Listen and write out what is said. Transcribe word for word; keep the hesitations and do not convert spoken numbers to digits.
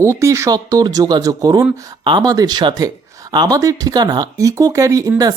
অতি সত্বর যোগাযোগ করুন আমাদের সাথে। আমাদের ঠিকানা eco carry industry.